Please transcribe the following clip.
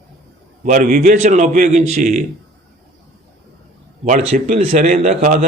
వారి వివేచనను ఉపయోగించి వాళ్ళు చెప్పింది సరైందా కాదా.